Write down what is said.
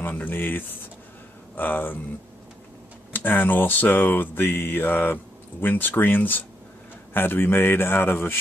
Underneath, and also the windscreens had to be made out of a